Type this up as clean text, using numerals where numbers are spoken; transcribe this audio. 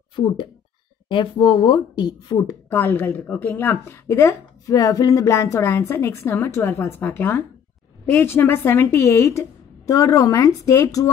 Foot, FOOT, foot, கால்கள் இருக்குது. ஓகேங்களா? இது fill in the பிளாங்க்ஸோட answer. Next நம்ம true or false பார்க்கலாம். Page number 78, third Roman, state true.